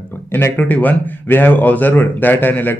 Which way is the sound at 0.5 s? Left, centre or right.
Left.